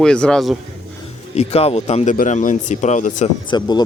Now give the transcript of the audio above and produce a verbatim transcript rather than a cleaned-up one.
Зразу і каву там, де беремо млинці. Правда, це, це було.